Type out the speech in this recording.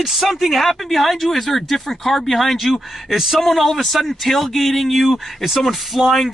Did something happen behind you? Is there a different car behind you? Is someone all of a sudden tailgating you? Is someone flying